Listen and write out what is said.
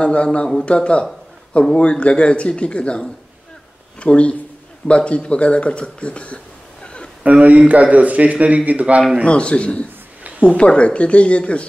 जाना होता था और वो एक जगह ऐसी थी कि जहाँ थोड़ी बातचीत वगैरह कर सकते थे। इनका जो स्टेशनरी की दुकान में? हाँ, स्टेशनरी ऊपर रहते थे ये तो।